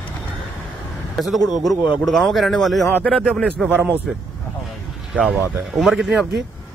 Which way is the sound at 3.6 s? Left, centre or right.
Right.